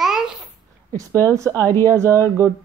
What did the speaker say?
It spells ideas are good.